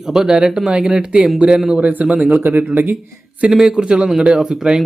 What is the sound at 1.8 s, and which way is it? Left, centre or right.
Speech, right.